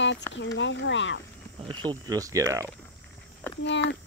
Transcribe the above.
Can let her out. She'll just get out. No.